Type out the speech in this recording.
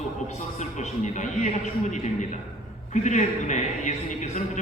없었을 것입니다. 이해가 충분히 됩니다. 그들의 눈에 예수님께서는 그저